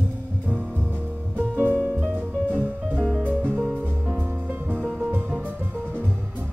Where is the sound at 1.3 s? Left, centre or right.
Right.